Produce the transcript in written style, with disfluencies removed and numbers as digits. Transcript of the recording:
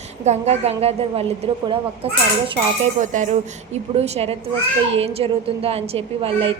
గంగా గంగాధర్ వాళ్ళిద్దరూ కూడా ఒక్కసారిగా షాక్ అయిపోతారు. ఇప్పుడు శరత్ వస్తే ఏం జరుగుతుందో అని చెప్పి వాళ్ళైతే.